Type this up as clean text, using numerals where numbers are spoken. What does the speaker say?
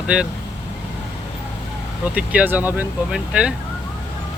আপনাদের প্রতিক্রিয়া জানাবেন কমেন্টে।